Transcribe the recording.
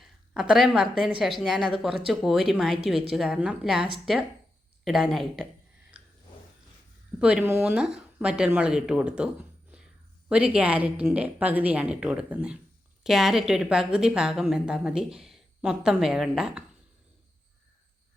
അത്രയും വറുത്തതിന് ശേഷം ഞാനത് കുറച്ച് കോരി മാറ്റി വെച്ചു, കാരണം ലാസ്റ്റ് ഇടാനായിട്ട്. ഇപ്പോൾ ഒരു 3 വറ്റൽമുളക് ഇട്ട് കൊടുത്തു. ഒരു ക്യാരറ്റിന്റെ പകുതിയാണ് ഇട്ട് കൊടുക്കുന്നത്. ക്യാരറ്റ് ഒരു പകുതി ഭാഗം വെന്താൽ മതി, മൊത്തം വേകണ്ട.